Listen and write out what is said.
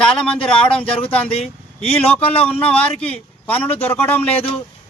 చాలామంది రావడం జరుగుతుంది. ఈ లోకల్లో ఉన్న వారికి పనులు దొరకడం లేదు.